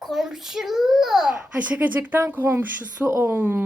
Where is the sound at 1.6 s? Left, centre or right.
Right.